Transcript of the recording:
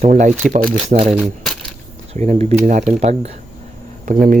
Itong lychee paubos na rin. So yun ang bibili natin pag namili.